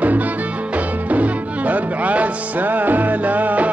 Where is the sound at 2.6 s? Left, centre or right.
Right.